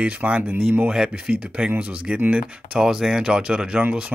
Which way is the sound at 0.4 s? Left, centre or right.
Right.